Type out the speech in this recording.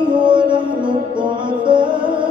ونحن الضعفاء.